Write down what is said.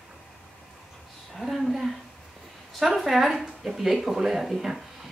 Sådan der. Så er du færdig. Jeg bliver ikke populær af det her.